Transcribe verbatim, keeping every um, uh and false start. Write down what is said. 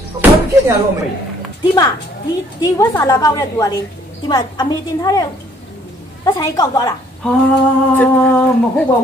ဘာဖြစ်နေရတော့မေ ဒီမှာဒီဒီဝက်စာလာကောက်တဲ့သူကလေဒီမှာအမေတင်ထားတဲ့ပတ်ဆိုင်ကောက်သွားတာ ဟာမဟုတ်ပါ။